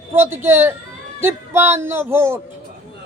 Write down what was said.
প্রতীকে 53 ভোট।